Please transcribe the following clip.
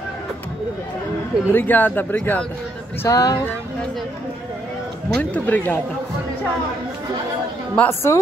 Obrigada, obrigada. Tchau. Muito obrigada. Masu.